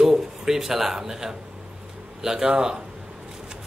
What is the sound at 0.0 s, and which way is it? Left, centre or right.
A man's voice, centre.